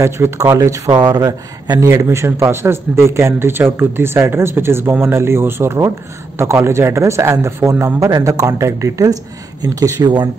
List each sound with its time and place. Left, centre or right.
0.0 s speech: right
0.6 s speech: right
1.8 s speech: right